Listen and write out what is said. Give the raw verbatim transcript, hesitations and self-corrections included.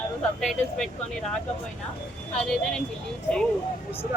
Sub titles పెట్టుకొని రాకపోయినా అదైతే నేను బిలీవ్ చేయను.